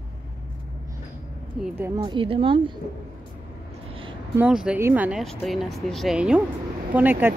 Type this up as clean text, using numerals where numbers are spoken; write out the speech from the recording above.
Idemo, idemo. Možda ima nešto i na sniženju. Ponekad.